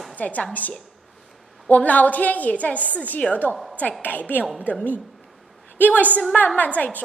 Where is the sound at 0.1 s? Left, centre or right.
Left.